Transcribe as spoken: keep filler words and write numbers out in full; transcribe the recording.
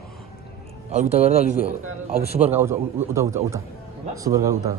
अब उता गएर अलिक अब सुपर कार आउँछ, उता उता उता सुपर कार उता।